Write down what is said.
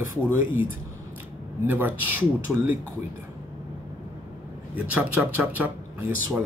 The food we eat never chew to liquid. You chop, chop, chop, chop, and you swallow.